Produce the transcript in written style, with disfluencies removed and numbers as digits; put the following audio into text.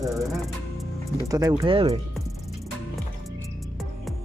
দোতলায় উঠে যাবে।